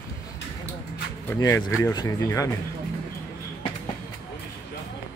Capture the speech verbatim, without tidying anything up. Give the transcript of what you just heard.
Воняет сгоревшими деньгами.